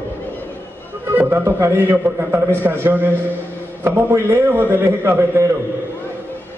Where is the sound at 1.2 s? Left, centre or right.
Right.